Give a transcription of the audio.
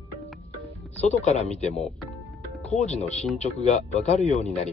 外から見ても工事の進捗がわかるようになり。